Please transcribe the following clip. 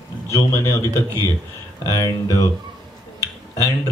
जो मैंने अभी तक की है। एंड।